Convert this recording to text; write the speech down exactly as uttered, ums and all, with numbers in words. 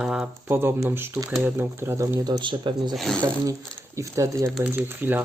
Podobną sztukę jedną, która do mnie dotrze pewnie za kilka dni i wtedy, jak będzie chwila,